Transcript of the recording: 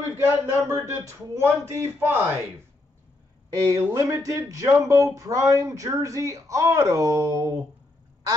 We've got numbered to 25, a limited jumbo prime jersey auto,